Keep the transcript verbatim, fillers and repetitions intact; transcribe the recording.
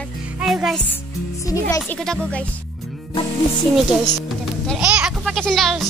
Ayo guys, sini guys, ikut aku guys. Di sini guys. Bentar, bentar. Eh, aku pakai sendal.